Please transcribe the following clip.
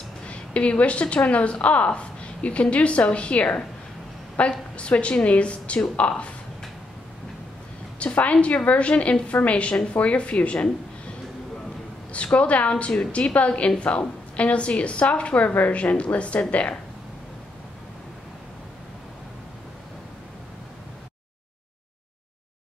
If you wish to turn those off, you can do so here by switching these to off. To find your version information for your Fusion, scroll down to Debug Info and you'll see software version listed there.